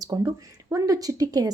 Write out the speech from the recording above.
ಒಂದು ಚಿಟಿಕೆ.